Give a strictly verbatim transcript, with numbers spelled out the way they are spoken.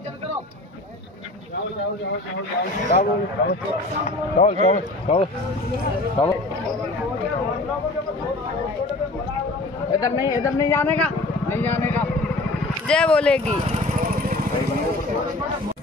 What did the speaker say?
चावल चावल चावल चावल। इधर नहीं, इधर नहीं जाने का, नहीं जाने का। जय बोलेगी।